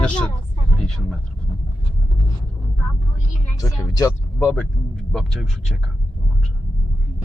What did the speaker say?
Jeszcze 50 metrów. No. Babulina. Czekaj, dziad, babcia już ucieka. Zobacz.